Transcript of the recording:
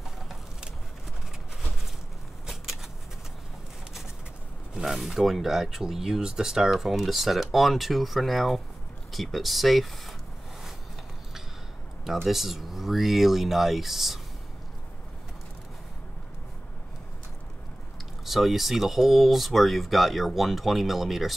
And I'm going to actually use the styrofoam to set it onto for now. Keep it safe. Now this is really nice. So you see the holes where you've got your 120mm